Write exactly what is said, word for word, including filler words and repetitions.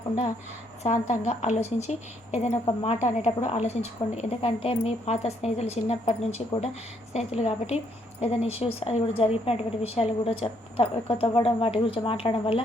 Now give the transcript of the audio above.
కాకుండా శాంతంగా ఆలోచించి ఏదైనా ఒక మాట అనేటప్పుడు ఆలోచించుకోండి. ఎందుకంటే మీ పాత స్నేహితులు చిన్నప్పటి నుంచి కూడా స్నేహితులు కాబట్టి ఏదైనా ఇష్యూస్ అది కూడా జరిగిపోయినటువంటి విషయాలు కూడా చెప్ ఎక్కువ తవ్వడం, వాటి గురించి మాట్లాడడం వల్ల.